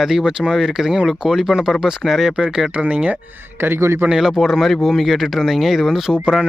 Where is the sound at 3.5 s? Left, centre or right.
Right.